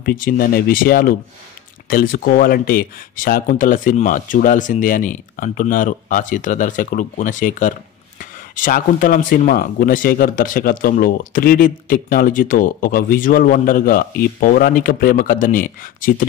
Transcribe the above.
అనిపించిందనే విషయాలు తెలుసుకోవాలంటే శాకుంతల సినిమా చూడాల్సిందే అని అంటున్నారు ఆ చిత్ర దర్శకుడు గుణశేఖర్. శాకుంతలం సినిమా గుణశేఖర్ దర్శకత్వంలో 3D టెక్నాలజీతో ఒక విజువల్ వండర్గా ఈ పౌరాణిక ప్రేమ కథని.